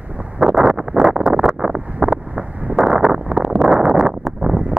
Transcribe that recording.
(no speech)